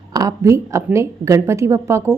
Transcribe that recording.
आप भी अपने गणपति बप्पा को।